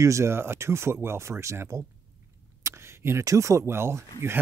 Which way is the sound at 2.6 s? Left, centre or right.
Right.